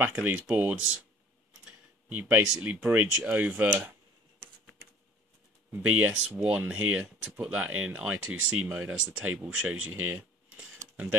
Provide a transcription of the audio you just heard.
Back of these boards, you basically bridge over BS1 here to put that in I2C mode, as the table shows you here, and